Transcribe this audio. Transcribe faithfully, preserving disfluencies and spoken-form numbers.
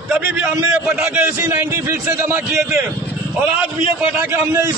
तभी भी हमने ये पटाखे इसी नब्बे फीट से जमा किए थे और आज भी ये पटाखे हमने इस।